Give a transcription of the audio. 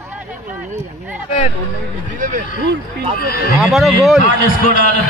আবারও গোল।